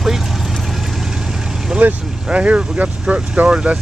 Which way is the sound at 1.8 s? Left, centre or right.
Right.